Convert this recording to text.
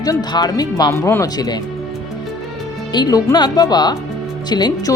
একজন ধার্মিক ব্রাহ্মণও ছিলেন। এই লোকনাথ বাবা ছিলেন।